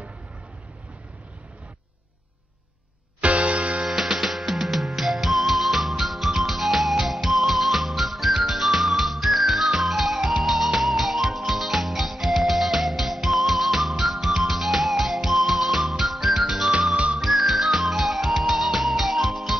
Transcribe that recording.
(no speech)